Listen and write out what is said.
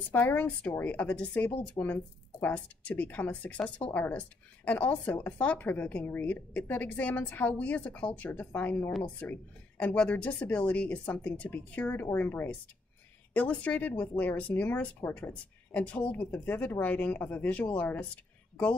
Inspiring story of a disabled woman's quest to become a successful artist, and also a thought-provoking read that examines how we as a culture define normalcy and whether disability is something to be cured or embraced. Illustrated with Lehrer's numerous portraits and told with the vivid writing of a visual artist, Go